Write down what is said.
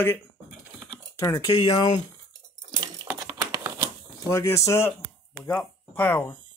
It, turn the key on, plug this up, we got power.